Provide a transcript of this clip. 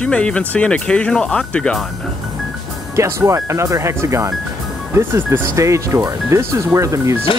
You may even see an occasional octagon. Guess what? Another hexagon. This is the stage door. This is where the musicians